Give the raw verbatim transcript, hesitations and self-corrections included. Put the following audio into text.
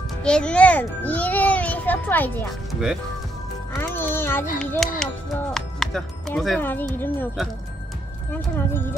얘는 이름이 서프라이즈야. 왜? 아니, 아직 이름이 없어. 자, 보세요. 얘한테는 아직 이름이 없어. 얘한테는 아직 이름.